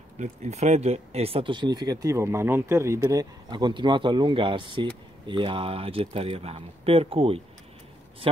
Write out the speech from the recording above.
Il freddo è stato significativo ma non terribile, ha continuato a allungarsi e a gettare il ramo. Per cui siamo